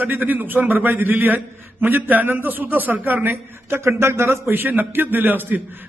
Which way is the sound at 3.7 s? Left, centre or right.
Right.